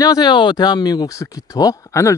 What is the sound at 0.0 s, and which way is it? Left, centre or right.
Speech, left.